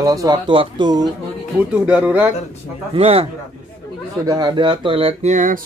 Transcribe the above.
Kalau sewaktu-waktu butuh darurat, nah sudah ada toiletnya.